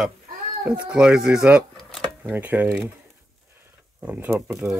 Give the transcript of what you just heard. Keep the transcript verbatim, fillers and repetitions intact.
Let's close this up. Okay, on top of the